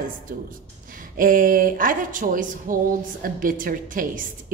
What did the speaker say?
Do. Either choice holds a bitter taste.